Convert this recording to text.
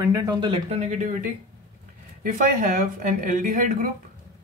Dependent on the electronegativity. If I have an aldehyde group